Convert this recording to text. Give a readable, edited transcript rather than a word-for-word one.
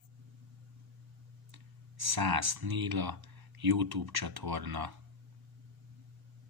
Szász Nilla YouTube csatorna.